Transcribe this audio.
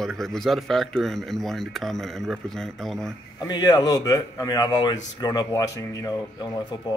Was that a factor in wanting to come and represent Illinois? I mean, yeah, a little bit. I mean, I've always grown up watching, Illinois football.